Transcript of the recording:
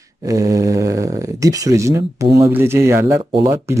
dip sürecinin bulunabileceği yerler olabilir.